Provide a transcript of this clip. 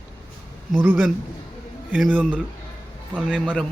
Murugan 800 Palani మరం.